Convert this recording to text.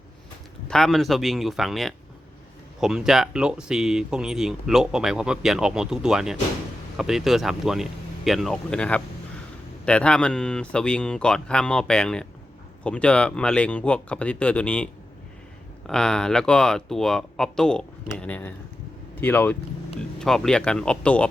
ถ้ามันสวิงอยู่ฝั่งเนี้ย ผมจะโละ C พวกนี้ทิ้งโละก็หมายความว่าเปลี่ยนออกหมดทุกตัวเนี่ย capacitor 3ตัวเนี่ยเปลี่ยนออกเลยนะครับ แต่ถ้ามันสวิงก่อนข้ามหม้อแปลงเนี่ย ผมจะมาเล็งพวก capacitor ตัวนี้ แล้วก็ตัว opto เนี่ยที่เราชอบเรียกกัน opto.